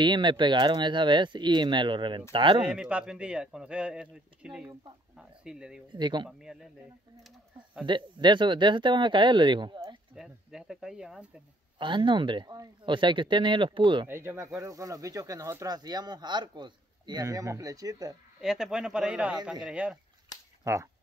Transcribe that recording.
Sí, me pegaron esa vez y me lo reventaron. Mi papi un día, ¿conoces esos chilillos? Ah, sí, le digo. Sí, con... Pa' miel, le digo. De eso te van a caer, le dijo. De eso te caían antes. Ah, no, hombre. O sea que usted ni se los pudo. Yo me acuerdo con los bichos que nosotros hacíamos arcos y hacíamos flechitas. Este es bueno para ir a cangrejear. Ah.